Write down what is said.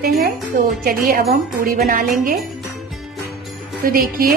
हैं। तो चलिए अब हम पूड़ी बना लेंगे। तो देखिए।